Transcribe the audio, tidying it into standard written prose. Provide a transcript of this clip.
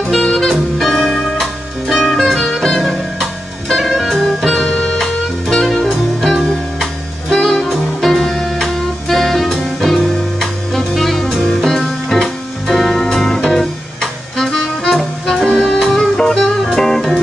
(no speech)